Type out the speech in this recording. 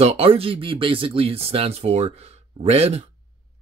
So RGB basically stands for red,